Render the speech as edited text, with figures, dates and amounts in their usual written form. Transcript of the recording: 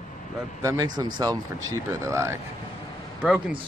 That makes them sell them for cheaper. They're like, broken.